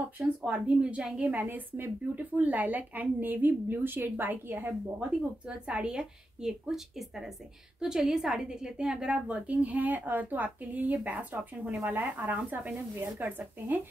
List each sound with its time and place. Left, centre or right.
0.2 s a woman's voice: centre
1.2 s a woman's voice: right
5.5 s a woman's voice: centre